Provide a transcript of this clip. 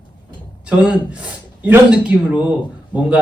저는 이런 느낌으로 뭔가.